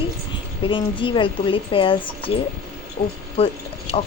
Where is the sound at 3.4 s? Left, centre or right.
Left.